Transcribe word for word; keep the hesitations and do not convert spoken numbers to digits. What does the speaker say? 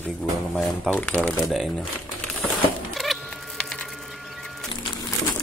Jadi gue lumayan tahu cara dadainnya.